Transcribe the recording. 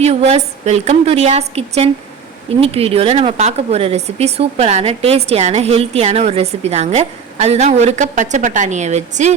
Viewers, welcome to Riyas kitchen. இன்னைக்கு வீடியோவில் நம்ம பார்க்க போகிற ரெசிபி சூப்பரான டேஸ்டியான ஹெல்த்தியான ஒரு ரெசிபி தாங்க. அதுதான் ஒரு கப் பச்சை பட்டாணியை வச்சு